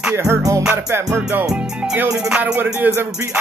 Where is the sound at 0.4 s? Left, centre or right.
Right.